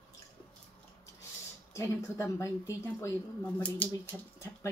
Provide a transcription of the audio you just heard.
ចាខ្ញុំធ្វើតែ8នាទីចឹងព្រោះមួយរីនេះវាឆាប់ឆាប់។